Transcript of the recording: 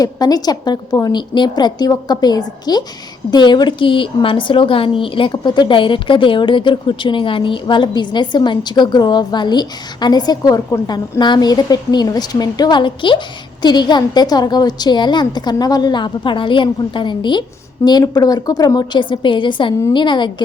చెప్పని చెప్పకపోని నేను ప్రతి ఒక్క పేజ్కి దేవుడికి మనసులో కానీ లేకపోతే డైరెక్ట్గా దేవుడి దగ్గర కూర్చుని కానీ వాళ్ళ బిజినెస్ మంచిగా గ్రో అవ్వాలి అనేసి కోరుకుంటాను. నా మీద పెట్టిన ఇన్వెస్ట్మెంట్ వాళ్ళకి తిరిగి అంతే త్వరగా వచ్చేయాలి, అంతకన్నా వాళ్ళు లాభపడాలి అనుకుంటానండి. నేను ఇప్పటి వరకు ప్రమోట్ చేసిన పేజెస్ అన్నీ నా దగ్గర.